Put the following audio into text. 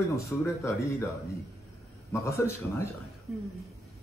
の優れたリーダーに任せるしかないじゃないか。